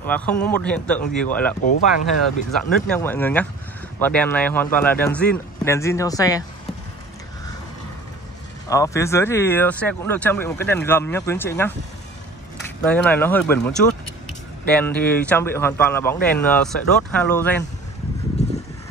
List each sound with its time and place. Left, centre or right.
0.0 s speech: centre
1.7 s speech: left
2.9 s speech: centre
8.6 s speech: centre
12.8 s speech: centre
14.7 s speech: centre